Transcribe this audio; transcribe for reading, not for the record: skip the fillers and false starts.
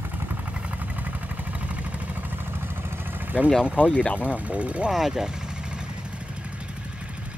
Giống như ông khối di động ha, bụi quá trời.